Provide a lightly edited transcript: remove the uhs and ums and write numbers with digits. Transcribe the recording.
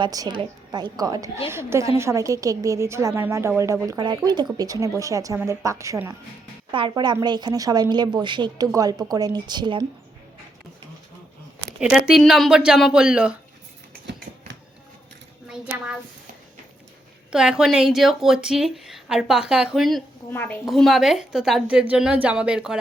ছেলে, by god. তো এখানে সবাইকে কেক দিয়ে দিয়েছিল আমার মা ডবল ডবল করা। আর ওই দেখো পেছনে বসে আছে আমাদের পাকসোনা। তারপরে আমরা এখানে সবাই মিলে বসে একটু গল্প করে নিচ্ছিলাম। এটা 3 নম্বর জামা পরলো। তো এখন এই যে কচি আর পাকা এখন ঘুমাবে, তো তাদের জন্য জামা বের করা।